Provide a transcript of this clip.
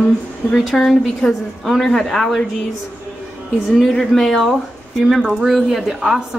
He returned because his owner had allergies. He's a neutered male. If you remember Rue, he had the awesome